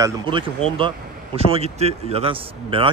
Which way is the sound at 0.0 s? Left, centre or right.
Centre.